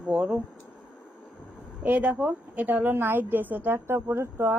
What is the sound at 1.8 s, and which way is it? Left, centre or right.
A woman's voice, right.